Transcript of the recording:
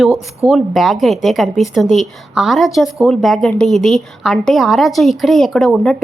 School bag అయితే కనిపిస్తుంది. ఆరాధ్య school bag అండి ఇది. అంటే ఆరాధ్య ఇక్కడే ఎక్కడో ఉన్నట్టు.